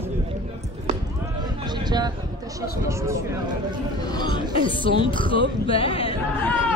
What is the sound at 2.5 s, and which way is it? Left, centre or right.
Speech, centre.